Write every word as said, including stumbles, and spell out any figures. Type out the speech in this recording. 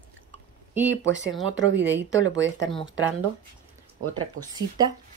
Y pues en otro videito les voy a estar mostrando otra cosita.